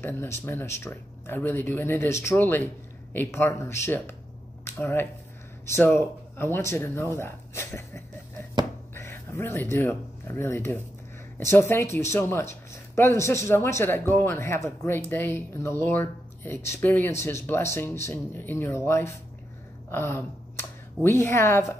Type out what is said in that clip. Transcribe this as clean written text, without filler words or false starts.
In this ministry. I really do. And it is truly a partnership. All right. So I want you to know that. I really do. I really do. And so thank you so much. Brothers and sisters, I want you to go and have a great day in the Lord. Experience His blessings in your life. We have